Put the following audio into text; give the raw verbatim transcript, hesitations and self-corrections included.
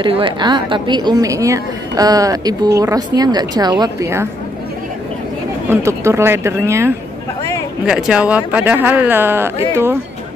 Dari W A, tapi uminya, uh, Ibu Rosnya nggak jawab ya. Untuk tour leadernya nggak jawab, padahal uh, itu.